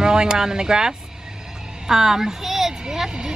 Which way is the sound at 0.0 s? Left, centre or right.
Centre.